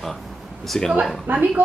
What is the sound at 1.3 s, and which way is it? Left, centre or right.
Speech, right.